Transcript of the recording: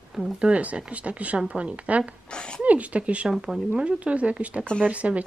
Tu jest jakiś taki szamponik, tak? No, jakiś taki szamponik. Może to jest jakaś taka wersja, wiecie.